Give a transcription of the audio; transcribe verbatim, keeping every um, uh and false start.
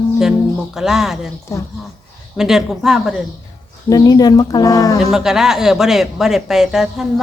เดือนมกราเดือนกุมภามันเดือนกุมภาบ่เดือน เดือนนี้เดือนมกรา เดือนมกราเออบ่ได้บ่ได้ไปแต่ท่าน